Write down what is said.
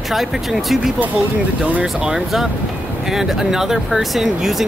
Try picturing two people holding the donor's arms up and another person using